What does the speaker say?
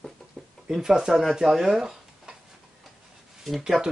Une façade intérieure, une carte.